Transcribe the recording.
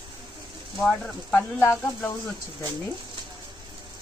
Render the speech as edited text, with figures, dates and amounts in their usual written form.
Border పళ్ళులాగా blouse వచ్చిందండి.